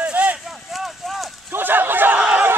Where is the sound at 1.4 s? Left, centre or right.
Right.